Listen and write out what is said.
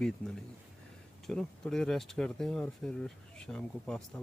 भी इतना नहीं। चलो थोड़ी देर रेस्ट करते हैं और फिर शाम को पास्ता।